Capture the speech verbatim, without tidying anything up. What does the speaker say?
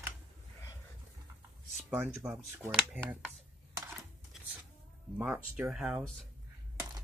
SpongeBob SquarePants, Monster House.